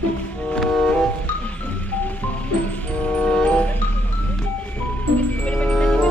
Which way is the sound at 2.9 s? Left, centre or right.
Left.